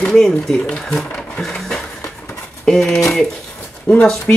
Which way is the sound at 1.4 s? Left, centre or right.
Centre.